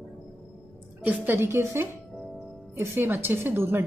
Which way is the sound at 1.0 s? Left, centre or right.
Right.